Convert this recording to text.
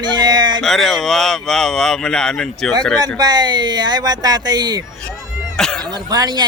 અરે વાહ વાહ વાહ, મને આનંદ થયો ખરેખર. ભગવાનભાઈ આવ્યા તા તઈ અમાર ભાણિયા.